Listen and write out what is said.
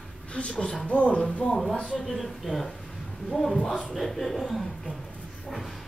藤子さん、ボール忘れてるって。ボール忘れてるやんと。